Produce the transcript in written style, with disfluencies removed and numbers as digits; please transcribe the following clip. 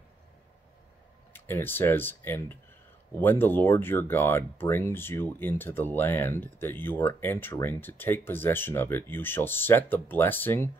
And it says, "And when the Lord your God brings you into the land that you are entering to take possession of it, you shall set the blessing